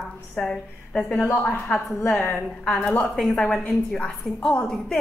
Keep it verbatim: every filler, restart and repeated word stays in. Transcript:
So there's been a lot I had to learn and a lot of things I went into asking, oh, I'll do this.